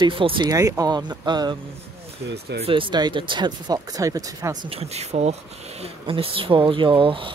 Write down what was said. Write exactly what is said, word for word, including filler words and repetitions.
Two forty-eight on um, Thursday. Thursday, the tenth of October two thousand twenty-four, and this is for your.